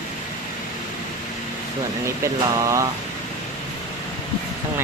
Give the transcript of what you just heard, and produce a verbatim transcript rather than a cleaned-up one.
ส่วนอันนี้เป็นล้อ ข้างใน